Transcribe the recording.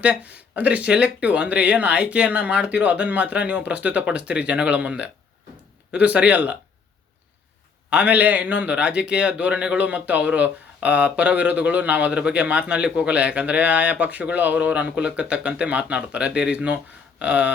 ಮತ್ತು ಅಂದರೆ ಸೆಲೆಕ್ಟಿವ್ ಅಂದರೆ ಏನು ಆಯ್ಕೆಯನ್ನು ಮಾಡ್ತೀರೋ ಅದನ್ನು ಮಾತ್ರ ನೀವು ಪ್ರಸ್ತುತಪಡಿಸ್ತೀರಿ ಜನಗಳ ಮುಂದೆ. ಇದು ಸರಿಯಲ್ಲ. ಆಮೇಲೆ ಇನ್ನೊಂದು ರಾಜಕೀಯ ಧೋರಣೆಗಳು ಮತ್ತು ಅವರು ಪರ ವಿರೋಧಗಳು, ನಾವು ಅದ್ರ ಬಗ್ಗೆ ಮಾತನಾಡ್ಲಿಕ್ಕೆ ಹೋಗಲ್ಲ. ಯಾಕಂದರೆ ಆಯಾ ಪಕ್ಷಗಳು ಅವ್ರವ್ರ ಅನುಕೂಲಕ್ಕೆ ತಕ್ಕಂತೆ ಮಾತನಾಡ್ತಾರೆ. There is no.